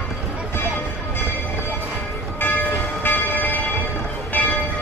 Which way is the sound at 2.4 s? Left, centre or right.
Left.